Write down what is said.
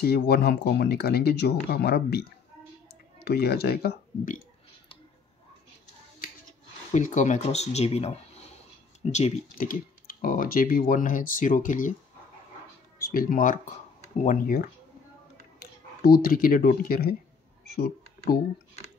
ये 1 हम कॉमन निकालेंगे, जो होगा हमारा बी, तो ये आ जाएगा B. Will come across JB now. JB देखिए, JB 1 है 0 के लिए, will mark 1 here. 2 3 के लिए don't care है, सो 2।